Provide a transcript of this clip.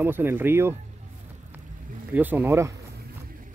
Estamos en el río Sonora.